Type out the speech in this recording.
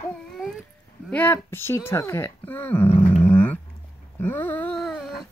Yep, she took it.